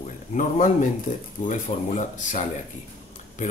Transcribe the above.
Normalmente Google Fórmula sale aquí.